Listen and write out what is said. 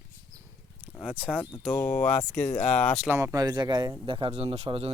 আচ্ছা, তো আজকে আসলাম আপনার এই জায়গায় দেখার জন্য সরজমিন।